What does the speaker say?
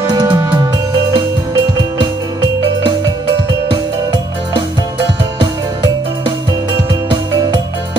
(no speech)